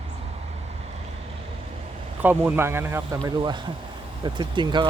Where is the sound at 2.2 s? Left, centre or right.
Centre.